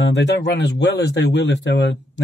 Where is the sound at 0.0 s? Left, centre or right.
Left.